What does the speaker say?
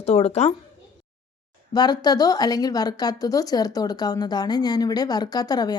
കൊടുക്കാം. വറുത്തതോ അല്ലെങ്കിൽ വറുക്കാത്തതോ ചേർത്ത് കൊടുക്കാവുന്നതാണ്. ഞാനിവിടെ വറുക്കാത്ത റവ.